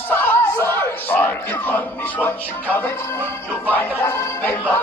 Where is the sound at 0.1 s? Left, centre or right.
Left.